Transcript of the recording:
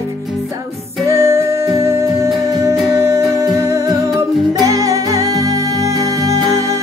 So.